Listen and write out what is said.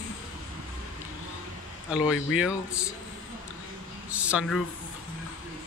Alloy wheels, sunroof.